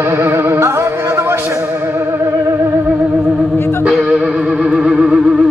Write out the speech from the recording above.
Ahoj, to vaše. Je to.